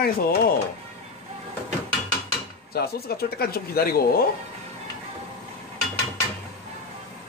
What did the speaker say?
에서 자, 소스가 쫄 때까지 좀 기다리고.